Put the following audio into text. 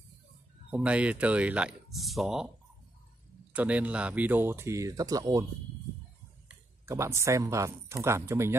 Hôm nay trời lại gió cho nên là video thì rất là ồn. Các bạn xem và thông cảm cho mình nhé.